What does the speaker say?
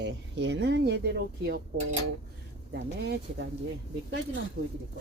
얘는 얘대로 귀엽고, 그 다음에 제가 이제 몇 가지만 보여드릴 거예요.